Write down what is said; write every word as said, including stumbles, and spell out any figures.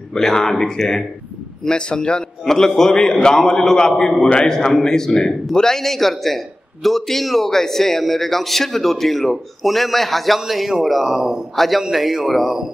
बोले हाँ लिखे हैं। मैं समझा नहीं। मतलब कोई भी गांव वाले लोग आपकी बुराई हम नहीं सुने। बुराई नहीं करते हैं। दो तीन लोग ऐसे हैं मेरे गांव, सिर्फ दो तीन लोग, उन्हें मैं हजम नहीं हो रहा हूँ, हजम नहीं हो रहा हूँ।